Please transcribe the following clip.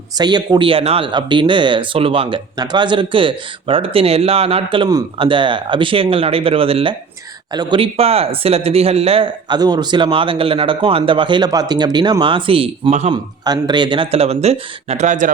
செய்யக்கூடிய நாள் அப்படின்னு சொல்லுவாங்க. நடராஜருக்கு வருடத்தின் எல்லா நாட்களும் அந்த அபிஷேகங்கள் நடைபெறுவதில்லை. அதில் குறிப்பாக சில திதிகளில், அதுவும் ஒரு சில மாதங்களில் நடக்கும். அந்த வகையில் பார்த்தீங்க அப்படின்னா மாசி மகம் அன்றைய தினத்தில் வந்து நடராஜர்.